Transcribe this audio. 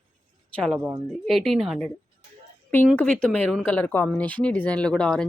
చాలా బాగుంది. 1800. Pink with maroon colour combination. ఈ డిజైన్లో కూడా ఆరెంజ్.